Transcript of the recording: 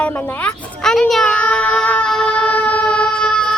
만나요. 안녕!